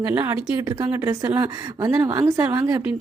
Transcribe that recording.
எல்லாம் அடுக்கிக்கிட்டு இருக்காங்க ட்ரெஸ் எல்லாம். வந்தோன்னே வாங்க சார் வாங்க அப்படின்னு.